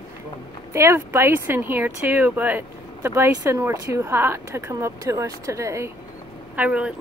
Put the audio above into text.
They have bison here too, but the bison were too hot to come up to us today. I really